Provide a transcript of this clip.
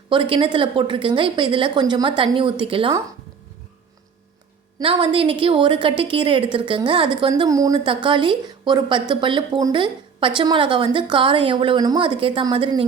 ஒரு கிண்ணத்தில் போட்டிருக்குங்க. இப்போ இதில் கொஞ்சமாக தண்ணி ஊற்றிக்கலாம். நான் வந்து இன்றைக்கி ஒரு கட்டு கீரை எடுத்திருக்கேங்க. அதுக்கு வந்து 3 தக்காளி, ஒரு 10 பல் பூண்டு, பச்சை மிளகா வந்து காரம் எவ்வளோ வேணுமோ அதுக்கேற்ற மாதிரி நீங்கள்.